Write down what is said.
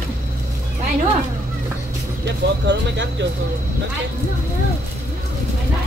ไปเนาะ Cái bỏ cờ mấy cái chỗ.